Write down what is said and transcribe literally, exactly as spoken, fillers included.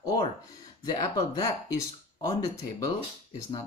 Or the apple that is on the table is not.